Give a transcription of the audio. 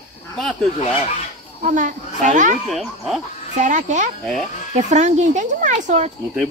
Bateu de lá. Oh, mas será? Saiu muito mesmo. Hã? Será que é? É. Porque franguinho tem demais sorte. Não tem.